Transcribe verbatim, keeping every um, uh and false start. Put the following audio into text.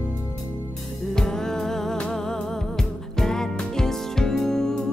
Love that is true.